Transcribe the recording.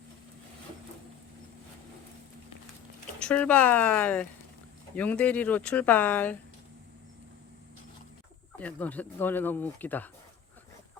출발. 용대리로 출발. 야, 너네 너무 웃기다.